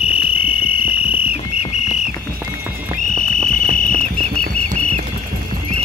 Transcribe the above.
(no speech)